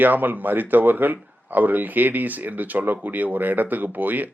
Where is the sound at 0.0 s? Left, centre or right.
Right.